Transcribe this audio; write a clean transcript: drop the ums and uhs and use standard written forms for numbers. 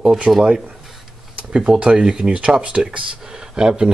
Ultralite. People will tell you you can use chopsticks. I happen to